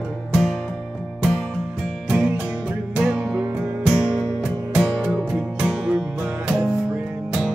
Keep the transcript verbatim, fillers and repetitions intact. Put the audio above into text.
Do you remember when you were my friend?